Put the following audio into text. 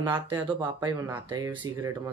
बनाते हैं तो पापा ही बनाते हैं ये सीक्रेट।